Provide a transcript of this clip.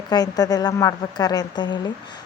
ಇಂಥದ್ದೆಲ್ಲ ಮಾಡ್ಬೇಕಾರೆ ಅಂತ ಹೇಳಿ.